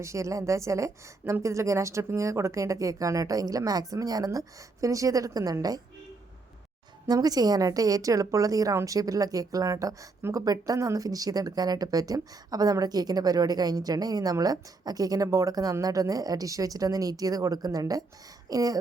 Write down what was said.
ആവശ്യമില്ല. എന്താ വെച്ചാൽ നമുക്കിതിൽ ഗനാഷ് ഡ്രിപ്പിങ് കൊടുക്കേണ്ട കേക്കാണ് കേട്ടോ. എങ്കിലും മാക്സിമം ഞാനൊന്ന് ഫിനിഷ് ചെയ്തെടുക്കുന്നുണ്ട്. നമുക്ക് ചെയ്യാനായിട്ട് ഏറ്റവും എളുപ്പമുള്ളത് ഈ റൗണ്ട് ഷേപ്പിലുള്ള കേക്കുകളാണ് കേട്ടോ. നമുക്ക് പെട്ടെന്ന് ഒന്ന് ഫിനിഷ് ചെയ്തെടുക്കാനായിട്ട് പറ്റും. അപ്പോൾ നമ്മുടെ കേക്കിന്റെ പരിപാടി കഴിഞ്ഞിട്ടുണ്ട്. ഇനി നമ്മൾ ആ കേക്കിന്റെ ബോർഡൊക്കെ നന്നായിട്ടൊന്ന് ടിഷ്യൂ വെച്ചിട്ടൊന്ന് നീറ്റ് ചെയ്ത് കൊടുക്കുന്നുണ്ട്. ഇനി.